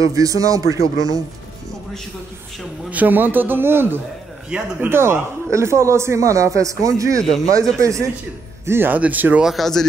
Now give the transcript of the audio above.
Eu vi isso não, porque o Bruno... O Bruno chegou aqui chamando todo mundo. Viado, Bruno então, ele falou assim, mano, é uma festa escondida. Mas eu pensei... Viado, ele tirou a casa ali.